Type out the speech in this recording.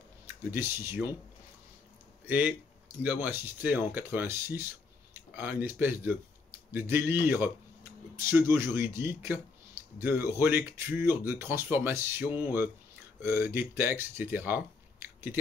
De décision. Et nous avons assisté en 86 à une espèce de délire pseudo-juridique, de relecture, de transformation des textes, etc., qui était